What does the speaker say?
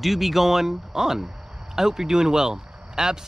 Do be going on? I hope you're doing well.